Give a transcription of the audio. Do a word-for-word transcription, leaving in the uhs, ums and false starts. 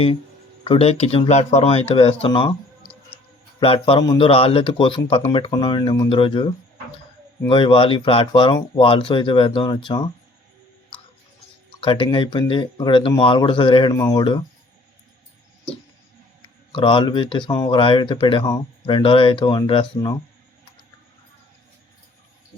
Today kitchen platform అయితే వేస్తున్నాం. Platform ముందు రాళ్ళు అయితే కోసం పక్కన పెట్టుకున్నామండి ముందు రోజు. ఇంకో ఇవాళ ఈ ప్లాట్ఫారం వాల్స్ అయితే వేద్దామని వచ్చాం. కటింగ్ అయిపోయింది. ఇక్కడైతే మాల్ కూడా చదిరేసాడు మా వాడు. రాళ్ళు పెట్టేసాం, ఒక రాయి అయితే పెట్టేసాం, రెండో రాయి అయితే వండేస్తున్నాం.